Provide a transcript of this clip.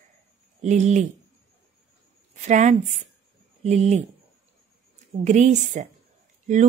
Lily. France lily. Greece.